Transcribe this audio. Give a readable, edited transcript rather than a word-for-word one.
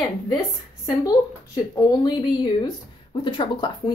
And this symbol should only be used with the treble clef. We